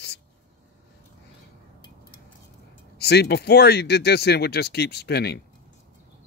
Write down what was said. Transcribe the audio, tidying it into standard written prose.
See, before you did this and it would just keep spinning.